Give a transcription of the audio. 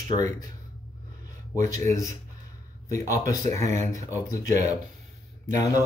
Straight, which is the opposite hand of the jab. Now, I know.